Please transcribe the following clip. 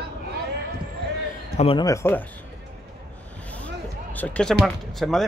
Vamos, no me jodas. Es que se me ha